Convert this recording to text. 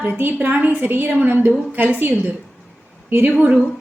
ప్రతి ప్రాణి శరీరమునందు కలిసియుందురు. ఇరువురు.